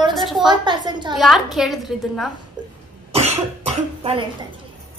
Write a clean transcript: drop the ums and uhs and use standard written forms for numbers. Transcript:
4% ಯಾರು ಕೇಳಿದ್ರು ಇದನ್ನ? ನಾನು ಹೇಳ್ತಾ ಇದ್ದೀನಿ.